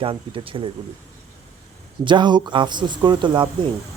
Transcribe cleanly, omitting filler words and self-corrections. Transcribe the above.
ডানপিটে ছেলেগুলি। যা হোক, আফসোস করে তো লাভ নেই।